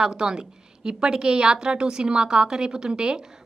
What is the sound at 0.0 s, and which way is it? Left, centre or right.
A woman's voice, centre.